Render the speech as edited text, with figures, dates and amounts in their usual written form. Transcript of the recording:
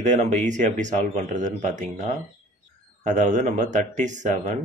இதை நம்ம ஈஸியாக எப்படி சால்வ் பண்ணுறதுன்னு பார்த்தீங்கன்னா, அதாவது நம்ம 37.